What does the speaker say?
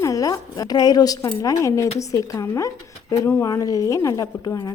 நல்லா dry roast பண்ணலாம். எண்ணெய் எதுவும் சேர்க்காம வெறும் வாணலிலேயே நல்லா போட்டு.